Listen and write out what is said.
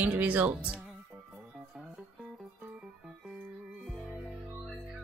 Results.